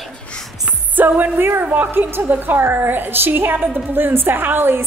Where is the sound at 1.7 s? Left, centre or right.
Right.